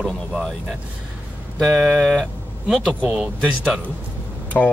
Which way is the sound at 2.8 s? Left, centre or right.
Centre.